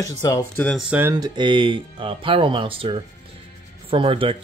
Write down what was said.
Itself to then send a Pyro monster from our deck.